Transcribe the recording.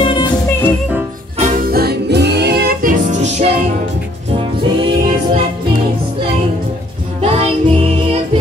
Bei mir bist du schön, please let me explain. Bei mir.